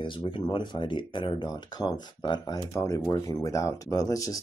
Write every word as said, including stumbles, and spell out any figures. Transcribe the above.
Is we can modify the editor dot conf, but I found it working without. But let's just